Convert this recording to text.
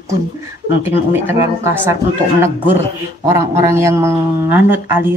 Mungkin Umi terlalu kasar untuk menegur orang-orang yang menganut.